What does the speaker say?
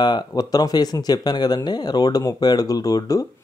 ఉత్తరం ఫేసింగ్ చెప్పాను కదండి, రోడ్డు 30 అడుగుల రోడ్డు.